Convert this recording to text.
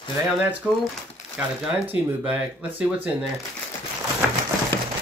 Today on That's Cool, got a giant Temu bag. Let's see what's in there.